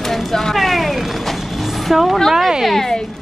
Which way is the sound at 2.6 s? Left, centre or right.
Centre.